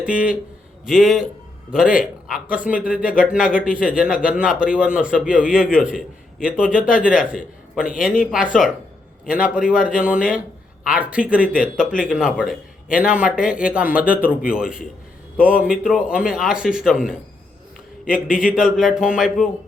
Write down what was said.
તેથી જે ઘરે આકસ્મિક રીતે ઘટના ઘટી છે, જેના ઘરના પરિવારનો સભ્ય વિયો ગયો છે, એ તો જતા જ રહ્યા છે, પણ એની પાછળ એના પરિવારજનોને આર્થિક રીતે તકલીફ ના પડે એના માટે એક આ મદદરૂપી હોય છે. તો મિત્રો, અમે આ સિસ્ટમને એક ડિજિટલ પ્લેટફોર્મ આપ્યું.